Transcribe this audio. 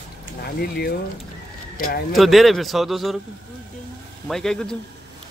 नानी लियो। तो दे रहे फिर 100-200 रुपये, मैं क्या कुछ।